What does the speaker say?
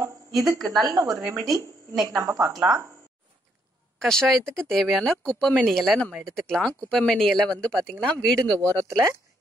இதுக்கு நல்ல ஒரு ரெமெடி இன்னைக்கு நம்ம பார்க்கலாம். கஷாயத்துக்கு தேவையான குப்பைமேனி இலை நம்ம எடுத்துக்கலாம். குப்பைமேனி இலை வந்து பார்த்திங்கன்னா வீடுங்க ஓரத்தில்